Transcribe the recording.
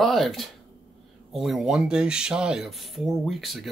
Arrived only 1 day shy of 4 weeks ago.